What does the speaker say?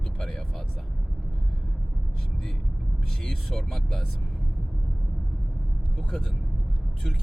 Paraya fazla. Şimdi bir şeyi sormak lazım. Bu kadın Türkiye